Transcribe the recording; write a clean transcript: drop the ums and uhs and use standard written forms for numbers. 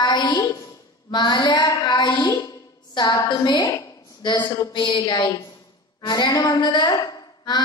ആയി മാല ആയി സാത്തുമേ 10 റുപ്പയെ ലായി. ആരാണ് വന്നത്? ആ.